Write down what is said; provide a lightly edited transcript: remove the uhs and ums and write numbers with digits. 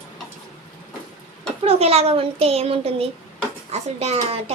ఎప్పుడు ఒకేలాగా వండితే ఏముంటుంది అసలు?